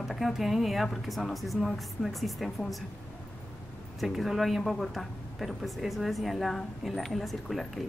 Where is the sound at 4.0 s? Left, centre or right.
Centre.